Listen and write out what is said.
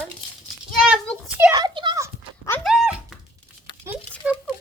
야, 뭉치야, 어디가? 안 돼! 뭉치가.